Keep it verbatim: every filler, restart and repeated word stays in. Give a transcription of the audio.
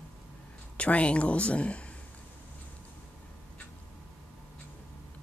triangles and